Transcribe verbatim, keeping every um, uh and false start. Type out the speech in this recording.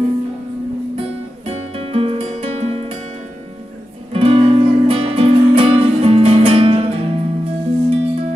(no speech)